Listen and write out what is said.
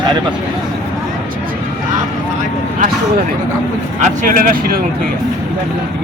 5.5। আসছে কোথা থেকে? আসছে হলো সিরাজগঞ্জ থেকে।